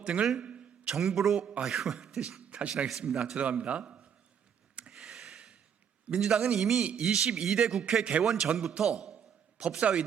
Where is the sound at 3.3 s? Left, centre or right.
Right.